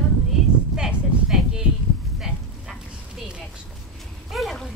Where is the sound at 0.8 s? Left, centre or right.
Centre.